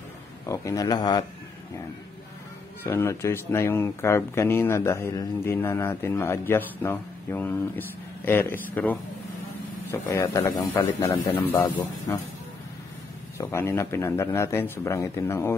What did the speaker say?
Okay na lahat. Yan. So no choice na yung carb kanina dahil hindi na natin ma-adjust, no, yung air screw. So kaya talagang palit na lang tayo ng bago, no. So kanina pinandar natin, sobrang itim ng